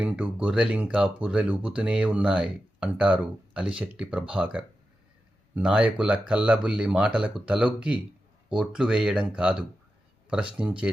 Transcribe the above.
వింటూ గొర్రెలింకా పుర్రెలూపుతూనే ఉన్నాయి అంటారు అలిశెట్టి ప్రభాకర్. నాయకుల కల్లబుల్లి మాటలకు తలొగ్గి ఓట్లు వేయడం కాదు, ప్రశ్నించే.